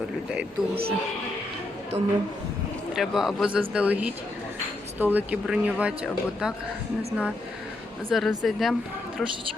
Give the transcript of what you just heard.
Людей дуже. Тому треба або заздалегідь столики бронювати, або так, не знаю. Зараз зайдемо трошечки.